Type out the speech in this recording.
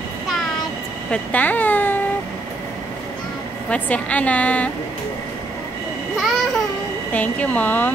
Patat. Wat zegt Anna? Thank you, Mom.